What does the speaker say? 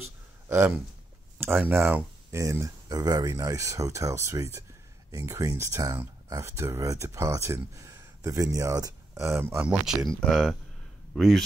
I'm now in a very nice hotel suite in Queenstown after departing the vineyard. I'm watching Reeves.